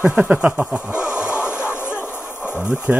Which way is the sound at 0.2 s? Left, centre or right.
Centre.